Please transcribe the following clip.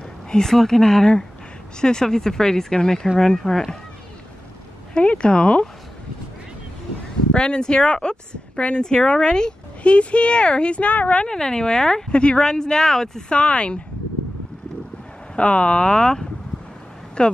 He's looking at her. Sophie's afraid he's going to make her run for it. There you go. Brandon's here. Oops. Brandon's here already? He's here. He's not running anywhere. If he runs now, it's a sign. Aw. Go.